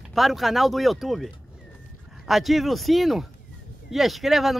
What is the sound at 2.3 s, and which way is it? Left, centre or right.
Speech, centre.